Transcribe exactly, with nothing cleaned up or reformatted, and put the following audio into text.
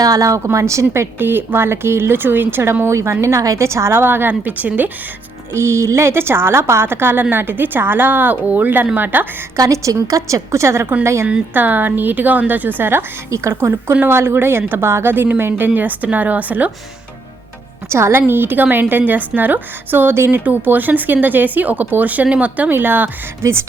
అలా ఒక మనిషిని పెట్టి వాళ్ళకి ఇల్లు చూపించడము, ఇవన్నీ నాకైతే చాలా బాగా అనిపించింది. ఈ ఇల్లు అయితే చాలా పాతకాలం నాటిది, చాలా ఓల్డ్ అనమాట. కానీ ఇంకా చెక్కు చెదరకుండా ఎంత నీట్గా ఉందో చూసారా. ఇక్కడ కొనుక్కున్న వాళ్ళు కూడా ఎంత బాగా దీన్ని మెయింటైన్ చేస్తున్నారో, అసలు చాలా నీట్గా మెయింటైన్ చేస్తున్నారు. సో దీన్ని టూ పోర్షన్స్ కింద చేసి ఒక పోర్షన్ని మొత్తం ఇలా విజిటర్స్.